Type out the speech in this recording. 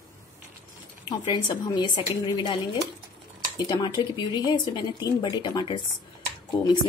और फ्रेंड्स, अब हम ये सेकंड ग्रेवी डालेंगे। ये टमाटर की प्यूरी है, इसमें मैंने 3 बड़े टमाटर को मिक्स।